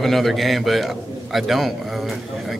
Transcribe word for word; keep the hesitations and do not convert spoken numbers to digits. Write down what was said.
Another game, but I don't. Uh, I